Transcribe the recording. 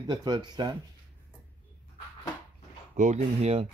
The thread stand goes in here.